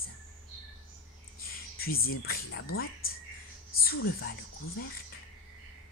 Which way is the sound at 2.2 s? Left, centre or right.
Left.